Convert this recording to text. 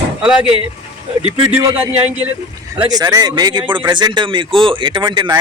అలాగే deputy DO గారు న్యాయం చేయలేదు. అలాగే సరే, మీకు ఇప్పుడు ప్రెసెంట్ మీకు ఎటువంటి